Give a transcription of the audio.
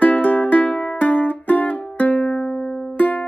(no speech)